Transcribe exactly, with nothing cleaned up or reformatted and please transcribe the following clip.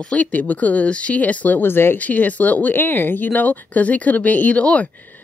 Conflicted because she had slept with Zach, she had slept with Aaron, you know, because it could have been either or.